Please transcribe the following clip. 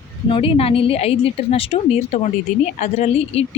ನೋಡಿ, ನಾನಿಲ್ಲಿ 5 ಲೀಟರ್ನಷ್ಟು ನೀರು ತೊಗೊಂಡಿದ್ದೀನಿ. ಅದರಲ್ಲಿ ಈ.